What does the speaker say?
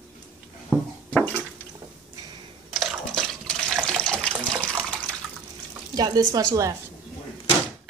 Got this much left.